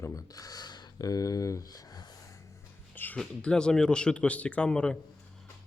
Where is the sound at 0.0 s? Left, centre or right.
Left.